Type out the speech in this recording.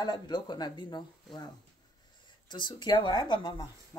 Biloko na bino, wow. Tosuki awa, bamama.